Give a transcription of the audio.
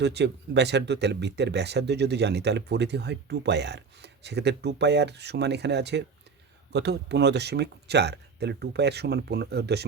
হচ্ছে ব্যাসার্ধ। তাহলে বৃত্তের ব্যাসার্ধ যদি জানি তাহলে পরিধি হয় 2 পাই আর। সেক্ষেত্রে 2 পাই আর সমান এখানে আছে কত? 15.4। তাহলে 2 পাই আর সমান 15।